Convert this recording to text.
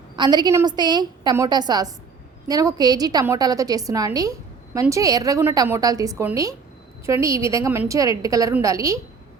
అందరికీ నమస్తే. Tomato sauce నేను 1 కేజీ టమోటాలతో చేస్తున్నా అండి. మంచిగా ఎర్రగున్న టమోటాలు తీసుకోండి. చూడండి, ఈ విధంగా మంచిగా రెడ్ కలర్ ఉండాలి.